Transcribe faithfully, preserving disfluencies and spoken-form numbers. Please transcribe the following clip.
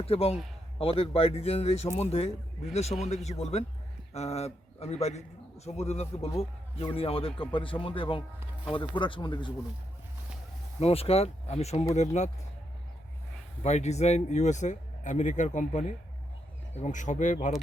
এবং আমাদের বাই ডিজাইনের এই সম্বন্ধে, বিজনেস সম্বন্ধে কিছু বলবেন। আহ, আমি বাই শম্ভু দেবনাথকে বলবো যে উনি আমাদের কোম্পানি সম্বন্ধে এবং আমাদের প্রোডাক্ট সম্বন্ধে কিছু বলুন। নমস্কার, আমি Shambhu Debnath, by design USA, আমেরিকার কোম্পানি এবং সবে ভারত।